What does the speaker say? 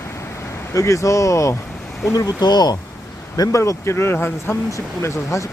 여기서 오늘부터 맨발 걷기를 한 30분에서